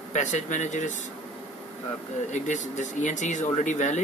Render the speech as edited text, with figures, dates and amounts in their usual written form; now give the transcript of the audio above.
Passage manager is this ENC is already valid.